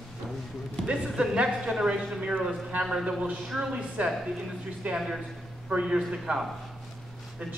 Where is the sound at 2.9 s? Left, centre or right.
Centre.